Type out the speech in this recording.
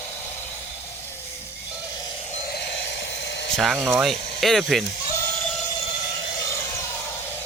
ช้างน้อย Elephant.